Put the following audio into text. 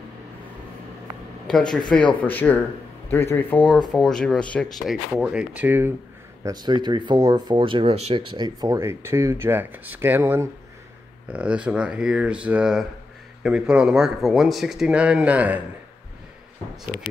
Country feel for sure. 334-406-8482. That's 334-406-8482. Jack Scanlon. This one right here is going to be put on the market for $169,900. So if you